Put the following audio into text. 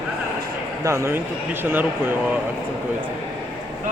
Да, ну він тут більше на руку його акцентується.